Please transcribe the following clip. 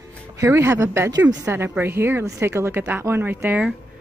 Here we have a bedroom setup right here. Let's take a look at that one right there.